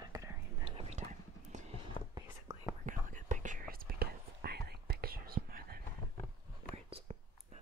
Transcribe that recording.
Not gonna read that every time. Basically, we're gonna look at pictures because I like pictures more than words.